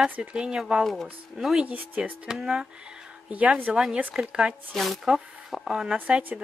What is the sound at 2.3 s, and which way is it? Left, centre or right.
Speech, centre.